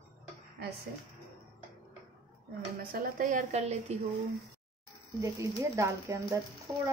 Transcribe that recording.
ऐसे। मैं मसाला तैयार कर लेती हूँ। देख लीजिए दाल के अंदर थोड़ा।